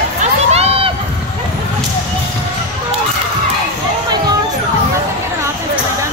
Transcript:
Oh my gosh. Get an offensive rebound.